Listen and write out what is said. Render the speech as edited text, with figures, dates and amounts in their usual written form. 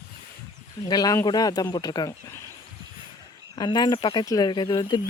அங்கெல்லாம் கூட அதான் போட்டிருக்காங்க. அந்தாண்ட பக்கத்தில் இருக்கிறது வந்து.